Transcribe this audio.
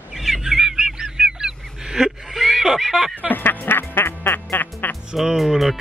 Sono.